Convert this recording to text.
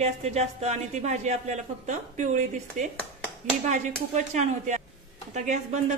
असते जास्त आणि ती भाजी आपल्याला फक्त पिवळी दिसते. ही भाजी खूपच छान होते. आता गॅस बंद.